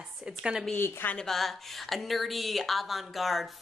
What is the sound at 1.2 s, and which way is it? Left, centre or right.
Speech, centre.